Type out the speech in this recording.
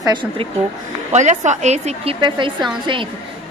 Fashion Tricô. Olha só esse que perfeição, gente.